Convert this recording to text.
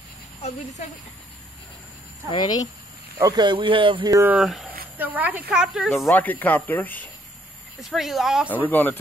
Oh, we just Ready? Okay, we have here the rocket copters. The rocket copters. It's pretty awesome. And we're going to